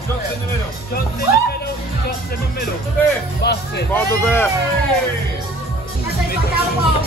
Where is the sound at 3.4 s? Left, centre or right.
Left.